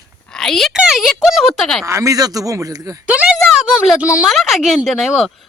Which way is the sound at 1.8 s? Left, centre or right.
Right.